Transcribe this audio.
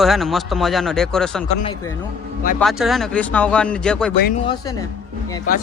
છે ને મસ્ત મજાનો ડેકોરેશન કરી નાખ્યું એનું. અહીં પાછળ છે ને કૃષ્ણ ભગવાન જે કોઈ બન્યું હશે ને ત્યાં પાછળ.